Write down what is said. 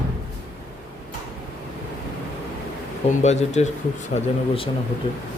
কম বাজেটের খুব সাজানো গোছানো হোটেল।